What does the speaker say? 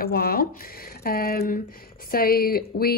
A while. So we